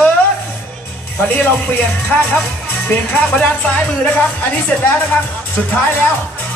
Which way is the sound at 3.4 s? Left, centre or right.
Left.